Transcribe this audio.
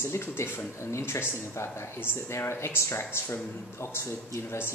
A little different and interesting about that is that there are extracts from Oxford University.